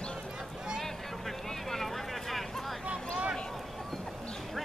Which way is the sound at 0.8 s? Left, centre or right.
Centre.